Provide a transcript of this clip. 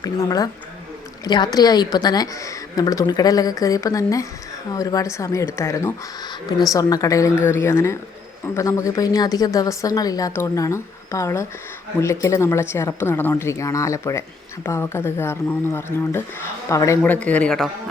പിന്നെ നമ്മൾ രാത്രിയായി. ഇപ്പം തന്നെ നമ്മൾ തുണിക്കടയിലൊക്കെ കയറിയപ്പോൾ തന്നെ ഒരുപാട് സമയം എടുത്തായിരുന്നു. പിന്നെ സ്വർണ്ണക്കടയിലും കയറി. അങ്ങനെ അപ്പോൾ നമുക്കിപ്പോൾ ഇനി അധികം ദിവസങ്ങളില്ലാത്തതുകൊണ്ടാണ്. അപ്പോൾ അവൾ മുല്ലയ്ക്കൽ നമ്മളെ ചെറപ്പ് നടന്നുകൊണ്ടിരിക്കുകയാണ് ആലപ്പുഴ. അപ്പോൾ അവൾക്കത് കയറണമെന്ന് പറഞ്ഞുകൊണ്ട് അപ്പോൾ അവിടെയും കൂടെ കയറി കേട്ടോ.